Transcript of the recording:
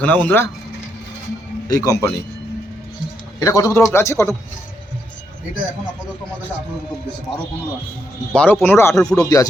না বন্ধুরা, এই কোম্পানি। এটা কত ফুট আছে? কত? এটা এখন আপাতত আমার কাছে 18 ফুট অব্দি আছে, 12, 15, 18। 12, 15, 18 ফুট অব্দি আছে।